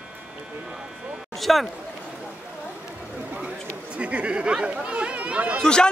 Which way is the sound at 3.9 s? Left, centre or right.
Right.